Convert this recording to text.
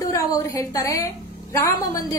ರಾವ್ ಅವರು ಹೇಳ್ತಾರೆ, ರಾಮ ಮಂದಿರ.